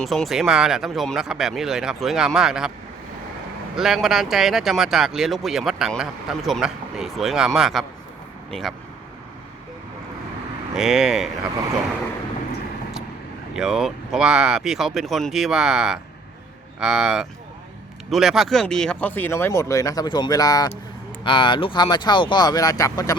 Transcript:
ทรงเสมาเนี่ยท่านผู้ชมนะครับ แบบนี้เลยนะครับ สวยงามมากนะครับ แรงบันดาลใจน่าจะมาจากเหรียญหลวงปู่เอี่ยมวัดหนังนะครับท่านผู้ชมนะนี่สวยงามมากครับ นี่ครับ นี่นะครับท่านผู้ชม เดี๋ยวเพราะว่าพี่เขาเป็นคนที่ว่า ดูแลผ้าเครื่องดีครับเขาซีนเอาไว้หมดเลยนะท่านผู้ชมเวลา ลูกค้ามาเช่าก็เวลาจับก็จะ